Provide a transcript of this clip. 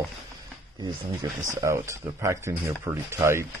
is, let me get this out. They're packed in here pretty tight.